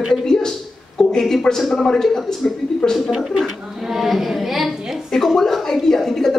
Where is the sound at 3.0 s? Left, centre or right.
Centre.